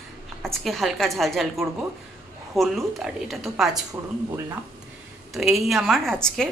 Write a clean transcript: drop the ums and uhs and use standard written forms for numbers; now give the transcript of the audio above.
আজকে হালকা ঝাল ঝাল করব, হলুদ আর এটা তো পাঁচ ফোড়ন বললাম। তো এই আমার আজকে।